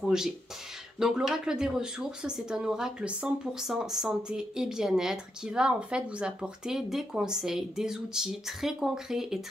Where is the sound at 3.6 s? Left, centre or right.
Centre.